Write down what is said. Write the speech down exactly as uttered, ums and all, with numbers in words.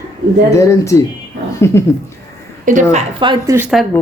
দেড় ইঞ্চি। এটা পঁয়ত্রিশ থাকবো।